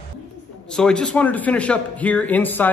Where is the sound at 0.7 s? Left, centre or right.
Centre.